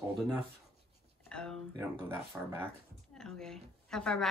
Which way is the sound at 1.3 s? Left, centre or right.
Centre.